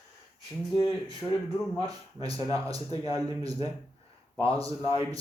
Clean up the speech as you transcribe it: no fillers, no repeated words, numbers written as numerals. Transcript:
Şimdi şöyle bir durum var. Mesela asset'e geldiğimizde bazı liability